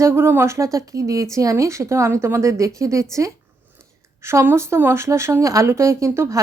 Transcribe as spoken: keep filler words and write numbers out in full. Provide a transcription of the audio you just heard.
গুঁড়ো মশলাটা কী দিয়েছি আমি সেটাও আমি তোমাদের দেখিয়ে দিচ্ছি। সমস্ত মশলার সঙ্গে আলুটাকে কিন্তু ভালো।